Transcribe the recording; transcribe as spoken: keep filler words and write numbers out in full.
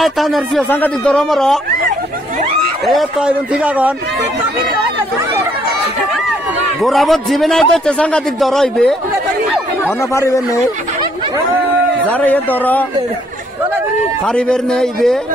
তানের CO সাংঘাতিক দর মর এ তো এখন ঠিক আগন গোরাবত জীবে নাই তো সাংঘাতিক দর হইবে হন পারিবে নেই যারে এ দর পারিবের নেই ইবে।